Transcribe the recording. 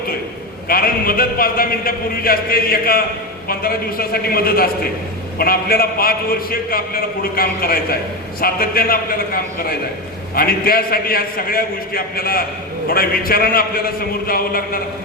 कारण मदत 5-10 मिनिटापूर्वी जी असते, एका 15 दिवसासाठी मदत असते, पण आपल्याला 5 वर्षे का आपल्याला पुढे काम करायचं आहे, सातत्यानं आपल्याला काम करायचं आहे आणि त्यासाठी या सगळ्या गोष्टी आपल्याला थोड्या विचारानं आपल्याला समोर जावं लागणार.